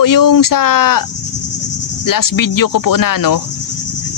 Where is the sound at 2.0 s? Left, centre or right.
Left.